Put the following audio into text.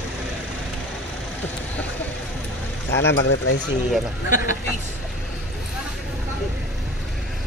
Sana mag-reply si ano.